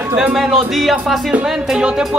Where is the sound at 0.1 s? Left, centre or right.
Centre.